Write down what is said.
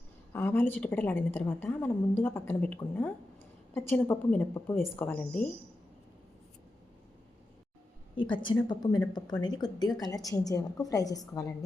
ఆవాలు చిటపటలాడిన తర్వాత మనం ముందుగా పక్కన పెట్టుకున్న పచ్చెనపప్పు మినప్పప్పు వేసుకోవాలండి. ఈ పచ్చెనపప్పు మినప్పప్పు అనేది కొద్దిగా కలర్ చేంజ్ అయ్యే వరకు ఫ్రై చేసుకోవాలండి.